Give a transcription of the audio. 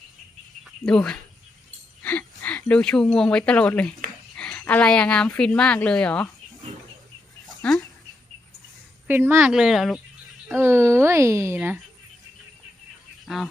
ดู ดูชูงวงไว้ตลอดเลย อะไรอะงามฟินมากเลยเหรอ ฮะ ฟินมากเลยเหรอลูก เอ้ยนะ เอา